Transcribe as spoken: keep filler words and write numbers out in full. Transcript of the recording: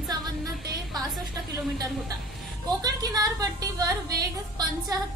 पंचावन्न ते पासष्ट किलोमीटर होता. कोकण किनारपट्टीवर वेग पंचाहत्तर.